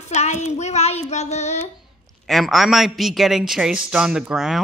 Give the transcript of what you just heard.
Flying. Where are you, brother? I might be getting chased on the ground.